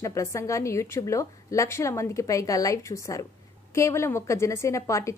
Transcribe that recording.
ప్రసంగాన్ని యూట్యూబ్లో లక్షల మందికి పైగా లైవ్ చూశారు. కేవలం ఒక్క జనసేన పార్టీ.